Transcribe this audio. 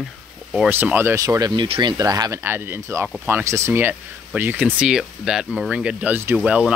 or some other sort of nutrient that I haven't added into the aquaponic system yet. But you can see that moringa does do well in